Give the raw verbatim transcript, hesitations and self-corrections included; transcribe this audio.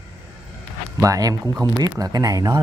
Và em cũng không biết là cái này nó.